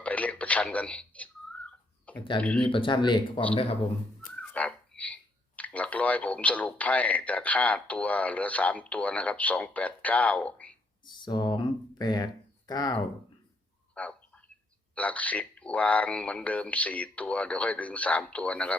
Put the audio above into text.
ไปเลขประชันกัน อาจารย์อยู่นี่ประชันเลขความได้ครับผม ครับ หลักร้อยผมสรุปให้จากห้าตัวเหลือสามตัวนะครับ289 289 ครับ หลักสิบวางเหมือนเดิมสี่ตัว เดี๋ยวค่อยดึงสามตัวนะครับ